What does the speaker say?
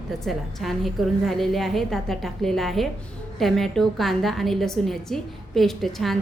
तर चला, छान हे करून झालेले आहेत. आता टाकलेलं आहे टमॅटो, कांदा आणि लसूण याची पेस्ट छान.